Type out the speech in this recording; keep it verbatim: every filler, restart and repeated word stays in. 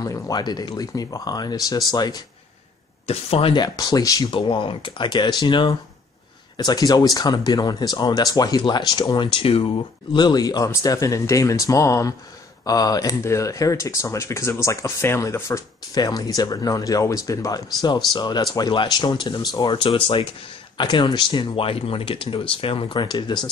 And why did they leave me behind? It's just like, to find that place you belong, I guess, you know? It's like he's always kind of been on his own. That's why he latched on to Lily, um, Stefan and Damon's mom, uh, and the heretic so much, because it was like a family, the first family he's ever known. He's always been by himself, so that's why he latched on to them so hard. So it's like, I can understand why he'd want to get to know his family. Granted, it doesn't